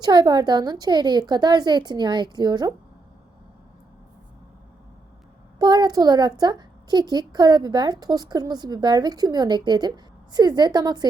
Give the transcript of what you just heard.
Çay bardağının çeyreği kadar zeytinyağı ekliyorum. Baharat olarak da kekik, karabiber, toz kırmızı biber ve kimyon ekledim. Siz de damak